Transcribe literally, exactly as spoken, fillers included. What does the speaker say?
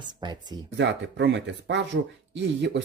Спеції. Взяти, промити спаржу і її ось.